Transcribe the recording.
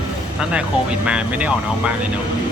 ตั้งแต่โควิดมาไม่ได้ออกนอกบ้านเลยเนาะ